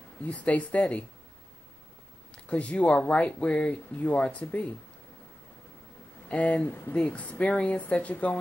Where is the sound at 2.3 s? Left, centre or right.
Centre.